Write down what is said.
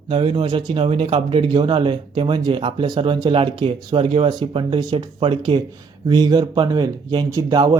नवीन वर्षाची नवीन एक अपडेट घेऊन आलो आहे, ते म्हणजे आपल्या सर्वांचे लाडके स्वर्गवासी पंढरीशेठ फडके, विहीघर पनवेल यांची दावण.